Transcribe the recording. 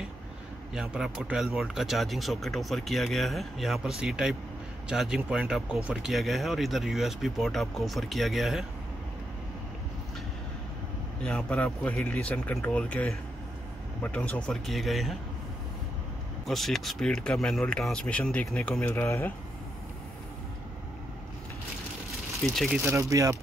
यहाँ पर आपको 12 वोल्ट का charging socket offer किया गया है। यहाँ पर C type charging point आपको ऑफर किया गया है और इधर USB port आपको ऑफर किया गया है। यहाँ पर आपको hill descent control के बटन्स ऑफर किए गए हैं। आपको 6 स्पीड का मैनुअल ट्रांसमिशन देखने को मिल रहा है। पीछे की तरफ भी आप।